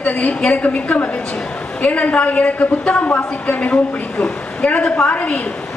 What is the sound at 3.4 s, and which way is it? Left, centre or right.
A woman's voice, left.